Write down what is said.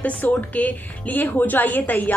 Episode के लिए हो जाइए तैयार।